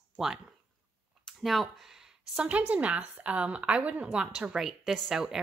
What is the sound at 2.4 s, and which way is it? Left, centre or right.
A woman's voice, right.